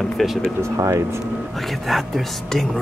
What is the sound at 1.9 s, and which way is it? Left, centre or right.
Speech, centre.